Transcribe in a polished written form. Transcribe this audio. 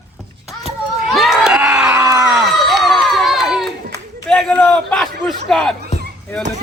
পেয়ে গেল 5 পুরস্কার। এই হলো।